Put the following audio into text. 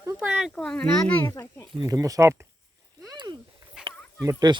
சூப்பராக இருக்குவாங்க. நான் தான் இதை படிச்சேன். ரொம்ப சாஃப்ட், ரொம்ப டேஸ்ட்.